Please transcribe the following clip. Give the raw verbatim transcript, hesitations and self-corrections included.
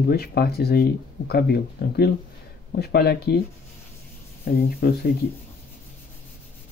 Duas partes aí o cabelo, tranquilo? Vamos espalhar aqui, a gente prosseguir.